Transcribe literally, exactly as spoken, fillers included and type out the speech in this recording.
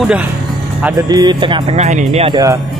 Udah ada di tengah-tengah ini. Ini ada.